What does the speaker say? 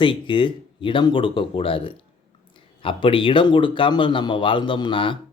இடம் கொடுக்கக்கூடாது. அப்படி இடம் கொடுக்காமல் நம்ம வாழ்ந்தோம்னா.